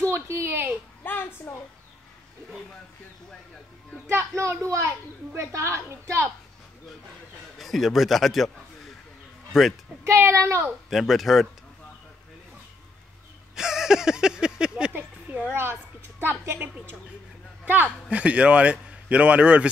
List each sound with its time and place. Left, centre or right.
0.0 s speech: right
1.0 s a sound: left
1.5 s a child's voice: left
4.2 s a woman's voice: right
7.5 s a man's voice: centre
9.5 s speech: centre
10.0 s a woman's voice: right
10.9 s a man's voice: centre
13.6 s a sound: centre
14.9 s a sound: right
15.5 s a woman's voice: right
18.1 s speech: right